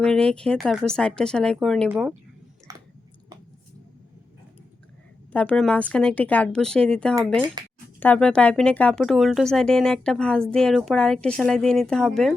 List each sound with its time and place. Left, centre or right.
0.0 s speech: centre
2.7 s chewing: centre
5.3 s speech: centre
7.6 s speech: centre
7.9 s speech: centre